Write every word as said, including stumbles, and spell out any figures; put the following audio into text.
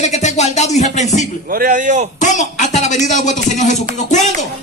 Que esté guardado irreprensible. Gloria a Dios. ¿Cómo? Hasta la venida de vuestro Señor Jesucristo. ¿Cuándo?